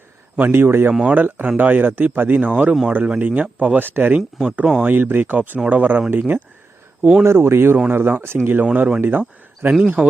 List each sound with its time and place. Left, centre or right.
0.3 s a man's voice: right
3.8 s speech: right
4.4 s speech: centre
4.8 s speech: right
7.3 s a man's voice: right; by 10.1 s centre